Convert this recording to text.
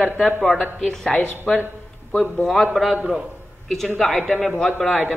करता है प्रोडक्ट की साइज़ पर। कोई बहुत बड़ा किचन का आइटम है, बहुत बड़ा आइटम।